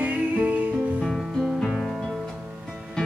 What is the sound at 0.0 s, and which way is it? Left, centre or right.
Music, right.